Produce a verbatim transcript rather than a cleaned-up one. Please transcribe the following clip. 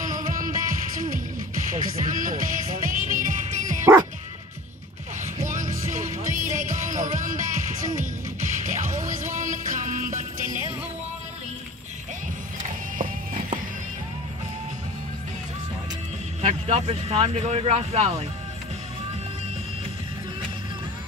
Run back to me, 'cause I'm the best baby that they never gotta keep. One, two, three, they gonna run back to me. They always wanna come, but they never wanna leave. Next up, it's time to go to Grass Valley.